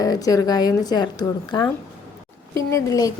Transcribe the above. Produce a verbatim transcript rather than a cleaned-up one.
ചെറുകായ ഒന്ന് ചേർത്ത് കൊടുക്കാം. പിന്നെ ഇതിലേക്ക്